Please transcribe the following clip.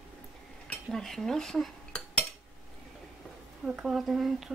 Дальше мясо выкладываем.